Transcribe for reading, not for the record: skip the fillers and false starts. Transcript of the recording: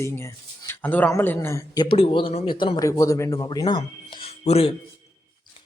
செய்யுங்க. அந்த ஒரு அமல் என்ன, எப்படி ஓதணும், எத்தனை முறை ஓத வேண்டும் அப்படின்னா, ஒரு